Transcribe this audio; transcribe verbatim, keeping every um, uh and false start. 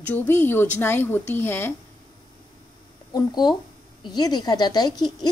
जो भी योजनाएं होती हैं उनको ये देखा जाता है कि।